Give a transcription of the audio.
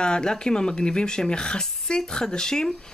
הלקים המגניבים שהם יחסית חדשים.